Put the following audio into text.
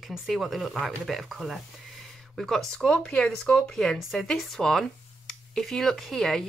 You can see what they look like with a bit of colour. We've got Scorpio the Scorpion. So this one, if you look here, you